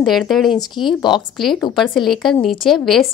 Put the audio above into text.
1.5-1.5 inch की box pleat ऊपर से लेकर नीचे वेस्ट।